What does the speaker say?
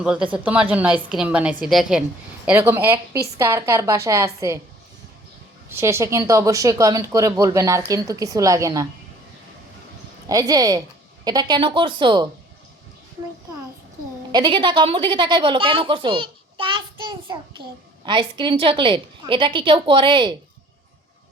বলতেছে তোমার জন্য আইসক্রিম বানাইছি। দেখেন এরকম এক পিস কার কার বাসায় আছে, শেষে কিন্তু অবশ্যই কমেন্ট করে বলবেন, আর কিন্তু কিছু লাগে না। এই যে এটা কেন করছো? এদিকে তাকাও, আম্মুর দিকে তাকাই বলো কেন করছো? Ice cream chocolate. এটা কি কেউ করে?